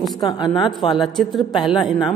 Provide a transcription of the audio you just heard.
उसका अनाथ वाला चित्र पहला इनाम।